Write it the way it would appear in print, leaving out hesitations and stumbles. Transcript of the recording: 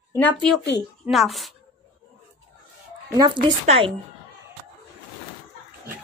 Enough, Yuki. Enough. Enough this time.